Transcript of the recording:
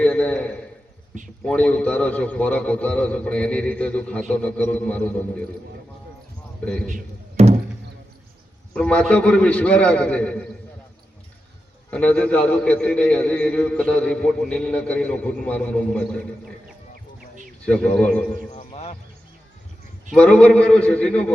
એને પોણી ઉતારો છો, ખોરાક ઉતારો છો, પણ એની રીતે જો ખાતો ન કરું તો મારું નામ જરૂર. પણ માતા પર વિશ્વાસ રાખજે. અને હજી દાદુ કહેતી નહીં, હજી એ કદાચ રિપોર્ટ નીલ ન કરી નોખું તો મારું નામ માતા છે. ભવળ બરોબર, મારો સતીનો.